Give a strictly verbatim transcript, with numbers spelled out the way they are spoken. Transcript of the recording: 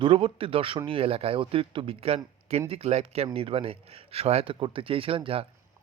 দূরবর্তী দর্শনীয় এলাকায় অতিরিক্ত বিজ্ঞান কেন্দ্রিক লাইভ ক্যাম্প নির্মাণে সহায়তা করতে চেয়েছিলেন, যা।